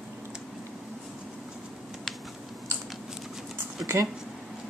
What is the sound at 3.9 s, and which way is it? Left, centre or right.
Speech, right.